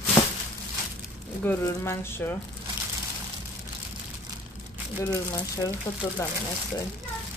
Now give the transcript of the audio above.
গরুর মাংস, গরুর মাংসর কত দাম আছে।